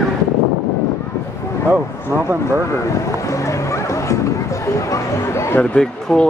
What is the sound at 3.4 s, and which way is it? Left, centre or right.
Music, left.